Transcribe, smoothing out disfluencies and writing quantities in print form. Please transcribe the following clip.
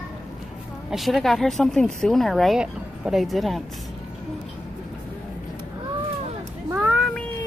I should have got her something sooner, right? But I didn't. Mommy!